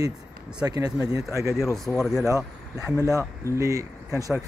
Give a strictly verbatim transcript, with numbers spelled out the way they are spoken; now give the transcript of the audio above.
ساكنة مدينة اكادير والزوار ديالها، الحملة اللي كنشارك.